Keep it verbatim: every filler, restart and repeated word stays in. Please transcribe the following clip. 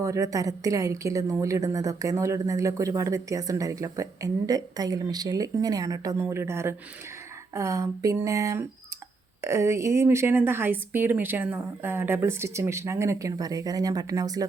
ഓരോ തരത്തിലായിരിക്കുമല്ലോ നൂലിടുന്നതൊക്കെ. നൂലിടുന്നതിലൊക്കെ ഒരുപാട് വ്യത്യാസം ഉണ്ടായിരിക്കുമല്ലോ. അപ്പോൾ എന്റെ തയ്യൽ മെഷീനിൽ ഇങ്ങനെയാണ് കേട്ടോ നൂലിടാറ്. പിന്നെ ഈ മെഷീൻ എന്താ high speed machine എന്നോ double stitch machine അങ്ങനെയൊക്കെയാണ് പറയുക. കാരണം ഞാൻ ബട്ടൺ ഹൗസിലൊക്കെ.